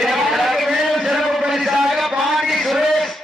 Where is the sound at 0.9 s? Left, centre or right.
Centre.